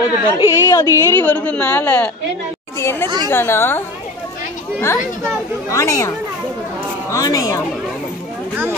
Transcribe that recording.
ஏய், அது ஏறி வருது மேல. இது என்ன தெரியுகானா? ஆனையா? ஆனையா?